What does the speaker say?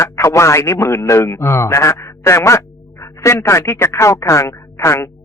ทวายนี่10,000นะฮะแสดงว่า เส้นทางที่จะเข้าทาง